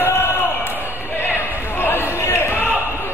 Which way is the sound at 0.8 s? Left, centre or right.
Left.